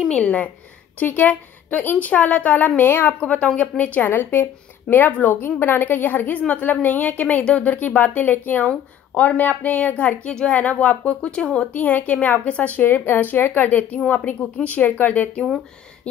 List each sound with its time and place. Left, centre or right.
0.1 s a woman's voice: left
0.9 s a woman's voice: left
3.3 s a woman's voice: centre
11.7 s a woman's voice: left